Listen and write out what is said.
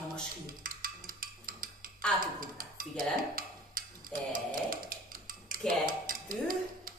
Hatalmas hű. Átugrunk rá. Figyelem. 1, 2,